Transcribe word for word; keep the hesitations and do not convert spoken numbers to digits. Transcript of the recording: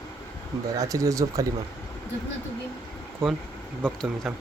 बरं, आजचे दिवस झोप खाली मग. झोप ना तू बी. कोण बघतो मी, थांब.